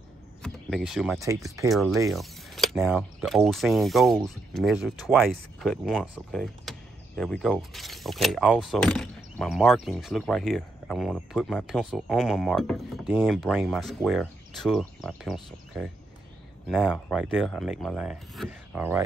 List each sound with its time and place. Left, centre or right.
0.4 s speech: centre